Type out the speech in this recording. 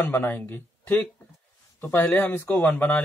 बनाएंगे। ठीक, तो पहले हम इसको 1 बना।